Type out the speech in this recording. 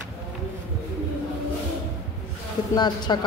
कितना अच्छा।